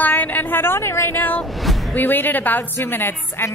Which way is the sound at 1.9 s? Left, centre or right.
Left.